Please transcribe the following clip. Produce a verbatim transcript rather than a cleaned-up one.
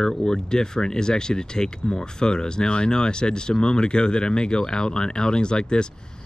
Or different is actually to take more photos. Now, I know I said just a moment ago that I may go out on outings like this.